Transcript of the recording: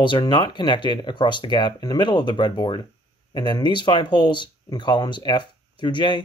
Holes are not connected across the gap in the middle of the breadboard, and then these 5 holes in columns F through J.